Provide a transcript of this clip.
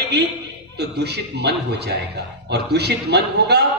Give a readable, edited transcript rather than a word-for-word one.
तो दूषित मन हो जाएगा, और दूषित मन होगा।